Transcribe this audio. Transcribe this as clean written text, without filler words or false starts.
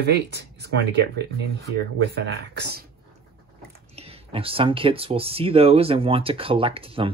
8 is going to get written in here with an X. Now, some kids will see those and want to collect them.